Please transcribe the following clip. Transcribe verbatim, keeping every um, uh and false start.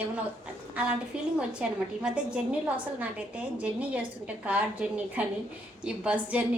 ఏమైనా అలాంటి ఫీలింగ్ వచ్చాయన్నమాట. ఈ మధ్య జర్నీలో అసలు నాకైతే జర్నీ చేస్తుంటే కార్ జర్నీ కానీ ఈ బస్ జర్నీ.